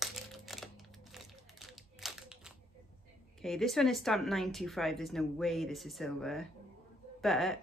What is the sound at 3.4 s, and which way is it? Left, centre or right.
Speech, centre.